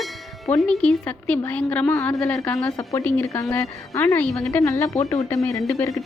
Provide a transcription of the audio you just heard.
பொன்னிக்கு சக்தி பயங்கரமாக ஆறுதலாக இருக்காங்க, சப்போர்ட்டிங் இருக்காங்க. ஆனால் இவங்கிட்ட நல்லா போட்டு விட்டோமே ரெண்டு பேர்கிட்ட.